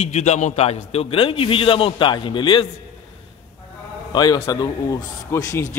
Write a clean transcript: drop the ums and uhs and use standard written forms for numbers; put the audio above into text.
Vídeo da montagem, tem o grande vídeo da montagem, beleza? Olha aí, moçada, os coxins de